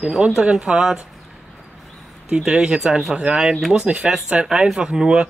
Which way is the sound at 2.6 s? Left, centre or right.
Centre.